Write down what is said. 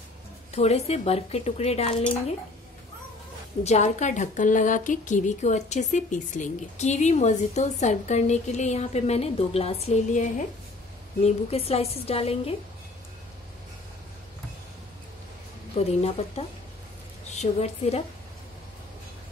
थोड़े से बर्फ के टुकड़े डाल लेंगे। जार का ढक्कन लगा के कीवी को अच्छे से पीस लेंगे। कीवी मोजितो सर्व करने के लिए यहाँ पे मैंने 2 ग्लास ले लिया है। नींबू के स्लाइसेस डालेंगे, पुदीना पत्ता, शुगर सिरप।